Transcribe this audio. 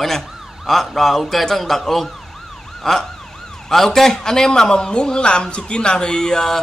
Nè. Đó, rồi ok, tất tật luôn. Đó. Rồi ok, anh em mà muốn làm skin nào thì.